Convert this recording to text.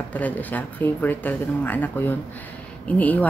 Talaga siya. Favorite talaga ng mga anak ko yun. Iniiwan.